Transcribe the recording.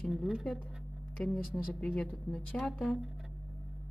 Любят. Конечно же, приедут внучата.